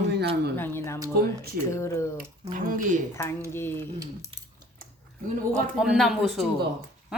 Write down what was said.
명이나물, 명이나물, 곰취, 그릇, 당귀. 당귀. 이거는 오가피 엄나무수. 거.